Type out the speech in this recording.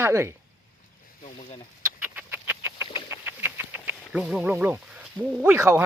เอ้ย ลงมือกันนะ ลงลงลงลงอุ้ยเขา